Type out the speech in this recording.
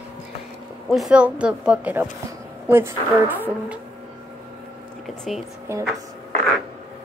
We filled the bucket up with bird food. You can see it's peanuts.